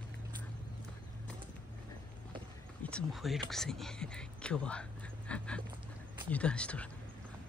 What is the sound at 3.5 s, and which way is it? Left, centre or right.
Whispering, centre.